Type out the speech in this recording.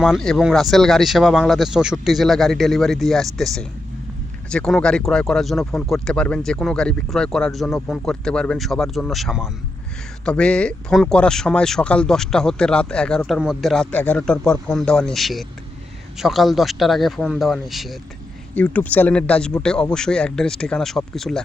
এবং রাসেল গাড়ি সেবা বাংলাদেশ 64 জেলা গাড়ি ডেলিভারি দিয়ে আসতেছে। যে কোনো গাড়ি ক্রয় করার জন্য ফোন করতে পারবেন, যে কোনো গাড়ি বিক্রয় করার জন্য ফোন করতে পারবেন, সবার জন্য সমান। তবে ফোন করার সময় সকাল 10টা হতে রাত 11টার মধ্যে, রাত 11টার পর ফোন দেওয়া নিষেধ। সকাল 10টার আগে ফোন দেওয়া নিষেধ। ইউটিউব চ্যানেলের ড্যাশবোর্ডে অবশ্যই অ্যাড্রেস, ঠিকানা সব কিছু লেখা।